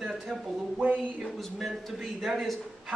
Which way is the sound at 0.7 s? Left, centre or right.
Right.